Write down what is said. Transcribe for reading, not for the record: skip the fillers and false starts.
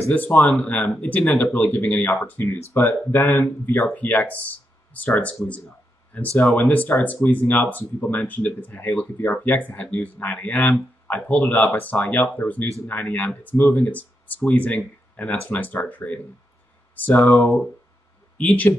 This one, it didn't end up really giving any opportunities, but then VRPX started squeezing up. And so when this started squeezing up, some people mentioned it, that, hey, look at VRPX, it had news at 9 a.m. I pulled it up, I saw, yep, there was news at 9 a.m. It's moving, it's squeezing, and that's when I started trading. So each of